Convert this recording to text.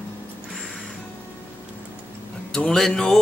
Don't let no